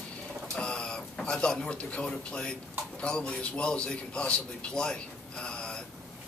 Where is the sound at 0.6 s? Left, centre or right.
Centre.